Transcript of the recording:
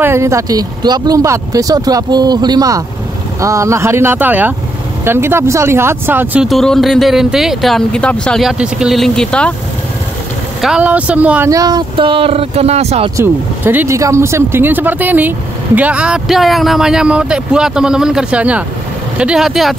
Ya ini tadi 24, besok 25, nah hari Natal ya. Dan kita bisa lihat salju turun rintik-rintik dan kita bisa lihat di sekeliling kita kalau semuanya terkena salju. Jadi jika musim dingin seperti ini, nggak ada yang namanya memetik buah teman-teman kerjanya. Jadi hati-hati.